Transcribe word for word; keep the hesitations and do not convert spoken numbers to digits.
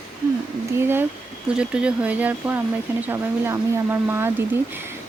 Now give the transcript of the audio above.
হুম, দিয়ে যাই পুজো টুজো হয়ে যাওয়ার পর আমরা এখানে সবাই মিলে, আমি, আমার মা, দিদি।